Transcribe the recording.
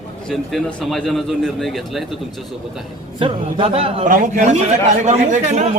जनतेनं, समाजानं जो निर्णय घेतलाय तो तुमच्यासोबत आहे. सर, दादा, प्रामुख्याने सगळ्या कार्यक्रम एक सुरू.